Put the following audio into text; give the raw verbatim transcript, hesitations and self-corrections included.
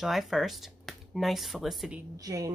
July first. Nice Felicity Jane.